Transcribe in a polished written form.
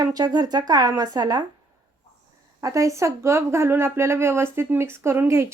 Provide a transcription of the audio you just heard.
आमच्या घरचा काळा मसाला. आता हे सगळं घालून आपल्याला व्यवस्थित मिक्स करून घ्यायचे.